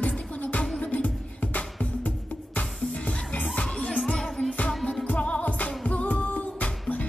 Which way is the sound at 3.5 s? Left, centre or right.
Left.